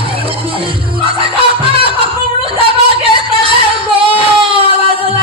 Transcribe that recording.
Masa kapal aku belum sama kita.